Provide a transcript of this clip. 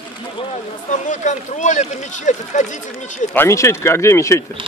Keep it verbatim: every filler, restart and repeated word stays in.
Правильно, основной контроль — это мечеть. Отходите в мечеть. А мечеть, а где мечеть-то?